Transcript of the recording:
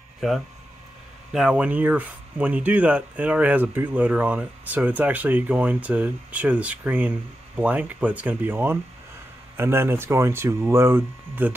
Okay. Now when you do that, it already has a bootloader on it, so it's actually going to show the screen blank, but it's going to be on, and then it's going to load the